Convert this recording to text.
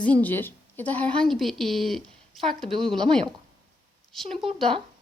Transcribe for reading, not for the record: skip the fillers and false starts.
Zincir ya da herhangi bir farklı bir uygulama yok. Şimdi burada